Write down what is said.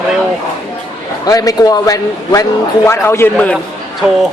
เร็ว เฮ้ย ไม่กลัวแวนครูวัดเขายืนหมื่น โชว์